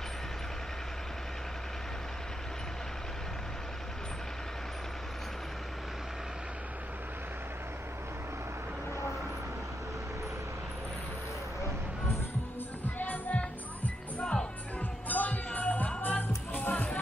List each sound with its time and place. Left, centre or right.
13.0 s music: left
13.4 s music: centre
15.0 s music: left